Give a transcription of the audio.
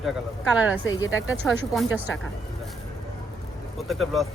Colour আছে, এই যেটা একটা 650 টাকা। প্রত্যেকটা ব্লাউজ।